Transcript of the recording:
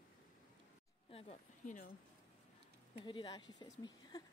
And I got, you know, the hoodie that actually fits me.